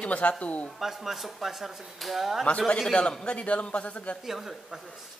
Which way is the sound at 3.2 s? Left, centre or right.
Left.